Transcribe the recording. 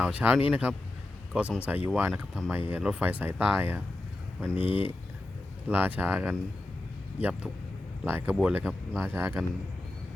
าวเช้านี้นะครับ ก็สงสัยอยู่ว่านะครับทำไมรถไฟสายใต้อะ วันนี้ ล่าช้ากัน ยับทุกหลายขบวนเลยครับล่าช้ากัน